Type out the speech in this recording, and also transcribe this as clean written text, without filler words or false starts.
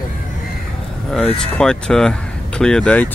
It's quite a clear day.